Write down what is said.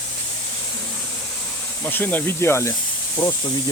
Машина в ідеалі. Просто в ідеалі.